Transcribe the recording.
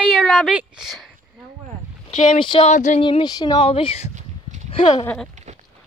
You rabbits. Nowhere. Jamie Swords, and you're missing all this.